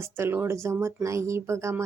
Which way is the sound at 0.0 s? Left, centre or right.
Right.